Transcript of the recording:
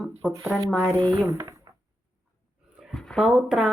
പുത്രന്മാരെയും.